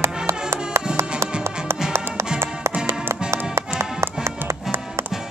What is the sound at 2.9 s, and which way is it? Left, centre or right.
Music, right.